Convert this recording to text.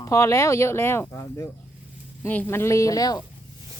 พอแล้วเยอะแล้ว เดี๋ยว นี่มันลีแล้ว